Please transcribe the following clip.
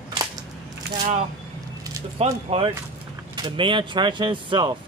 Now, the fun part, the main attraction itself.